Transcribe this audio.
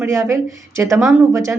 મળી આવેલ, જે તમામનું વજન.